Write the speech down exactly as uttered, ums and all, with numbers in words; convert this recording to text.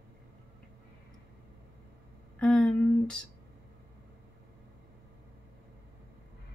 And